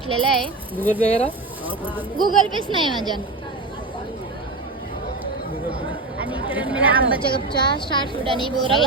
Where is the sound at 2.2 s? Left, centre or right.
Centre.